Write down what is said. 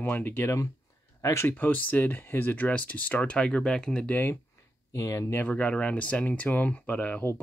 Wanted to get him. I actually posted his address to StarTiger back in the day and never got around to sending to him, but a whole